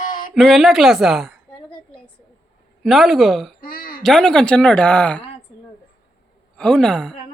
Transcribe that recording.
నువ్వు ఎన్నో క్లాసా? 4. జాను కన్నా చిన్నోడా? అవునా?